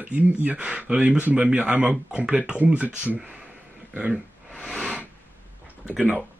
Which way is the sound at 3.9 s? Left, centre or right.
Right.